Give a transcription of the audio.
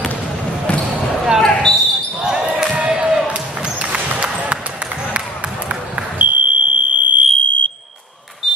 Yeah.